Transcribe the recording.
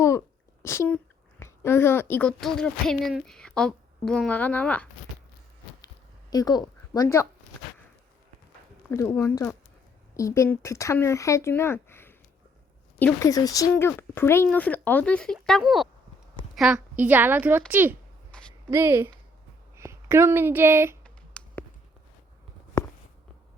여기서 이거 두드려 패면 무언가가 나와. 이거 먼저 그리고 먼저 이벤트 참여해주면 이렇게 해서 신규 brainrot을 얻을 수 있다고. 자, 이제 알아들었지? 네. 그러면 이제.